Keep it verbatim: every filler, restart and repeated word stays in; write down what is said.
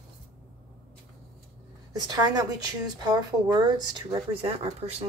It's time that we choose powerful words to represent our personal